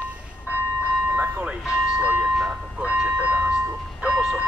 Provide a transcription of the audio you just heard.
Na koleji číslo 1 ukončete nástup do osobní.